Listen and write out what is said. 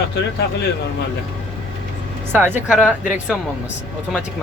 Traktöre takılıyor normalde. Sadece kara direksiyon mu olması? Otomatik mi?